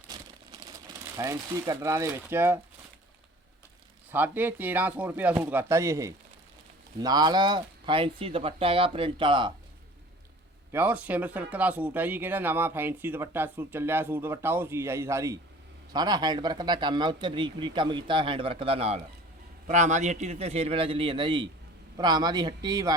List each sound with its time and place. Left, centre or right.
0.6 s speech: centre
4.1 s speech: centre
10.7 s speech: centre